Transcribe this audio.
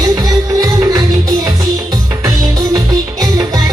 యొద్దకు రమ్మని పిలిచి దేవుని బిడ్డలుగా.